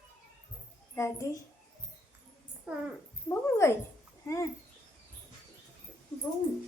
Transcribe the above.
દાદી બહુ ગઈ. હે બહુ.